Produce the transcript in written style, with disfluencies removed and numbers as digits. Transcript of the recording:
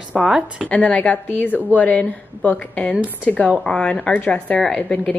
Spot. And then I got these wooden bookends to go on our dresser. I've been getting